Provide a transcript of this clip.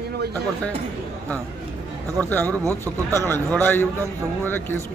ତାଙ୍କର ସେ ଆଗରୁ ବହୁତ ଶତ୍ରୁତା କାଣା ଝଗଡ଼ା ହେଇଯାଉଛନ୍ ସବୁବେଳେ କେସ୍।